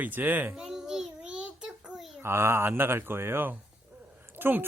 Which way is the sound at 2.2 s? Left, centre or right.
Right.